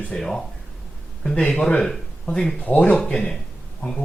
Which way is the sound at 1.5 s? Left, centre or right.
Centre.